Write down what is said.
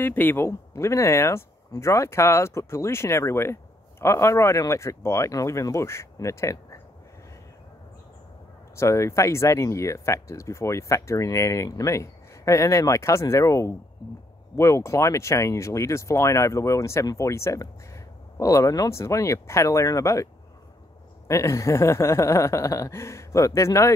People live in a house, drive cars, put pollution everywhere. I ride an electric bike and I live in the bush in a tent. So phase that into your factors before you factor in anything to me. And then my cousins, they're all world climate change leaders flying over the world in 747. What a lot of nonsense. Why don't you paddle there in a boat? Look, there's no